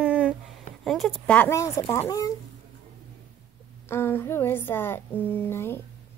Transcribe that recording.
I think that's Batman. Is it Batman? Who is that? Night?